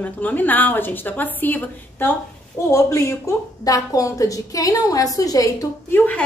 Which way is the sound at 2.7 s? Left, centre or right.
Left.